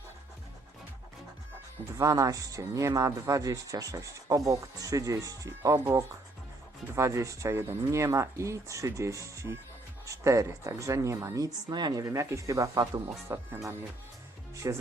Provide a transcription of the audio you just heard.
12 nie ma, 26 obok, 30 obok, 21 nie ma i 34. Także nie ma nic. No ja nie wiem, jakieś chyba fatum ostatnio na mnie się.